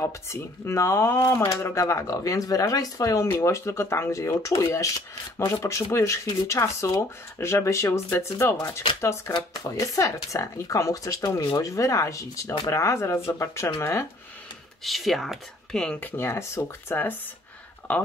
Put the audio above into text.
Opcji. No, moja droga Wago, więc wyrażaj swoją miłość tylko tam, gdzie ją czujesz. Może potrzebujesz chwili czasu, żeby się zdecydować, kto skradł twoje serce i komu chcesz tę miłość wyrazić. Dobra, zaraz zobaczymy. Świat, pięknie, sukces.